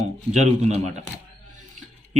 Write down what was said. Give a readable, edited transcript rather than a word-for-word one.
జరుగుతుందన్నమాట.